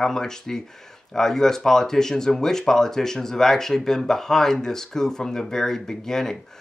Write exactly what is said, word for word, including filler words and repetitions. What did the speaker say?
How much the uh, U S politicians and which politicians have actually been behind this coup from the very beginning.